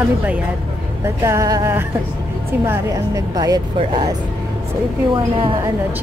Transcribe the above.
Kami bayad. But si Mari ang nagbayad for us. So if you wanna, ano,